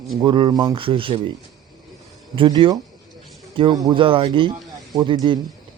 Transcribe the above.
গরুর মাংস হিসেবেই। যদিও কেউ বোঝার আগেই প্রতিদিন।